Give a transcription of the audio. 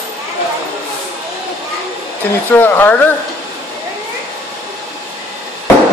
Can you throw it harder?